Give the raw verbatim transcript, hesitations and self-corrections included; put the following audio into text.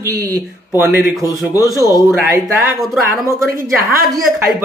କି ପନିର ଖୁସୁ ଖୁସୁ, ଓଉ ରାଇତା କତରୁ ଆରମ୍ଭ କରିକି ଯାହା ଯିଏ ଖାଇ।